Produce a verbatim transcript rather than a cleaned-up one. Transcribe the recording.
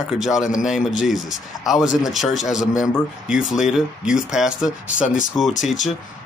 Y'all in the name of Jesus. I was in the church as a member, youth leader, youth pastor, Sunday school teacher.